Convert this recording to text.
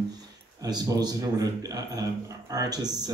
I suppose, you know, artists.